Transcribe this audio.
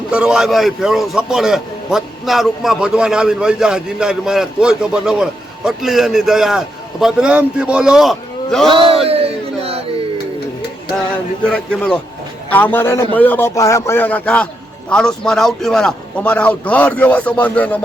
કરવા ભાઈ ફેરો સફળ હે. ભક્તના રૂપમાં ભગવાન આવીને વહી જાય ગિરનાર મહારાજ, તોય ખબર ન પડે, એટલી એની દયા. ભાઈ પ્રેમથી બોલો જય ગિરનારી. નીચે રાખ કેમેરો. આ અમારે ને મૈયા બાપા હે, મૈયા કાકા પાડોશમાં રાવટી વાળા, અમારે આવ ઘર જેવા સંબંધ.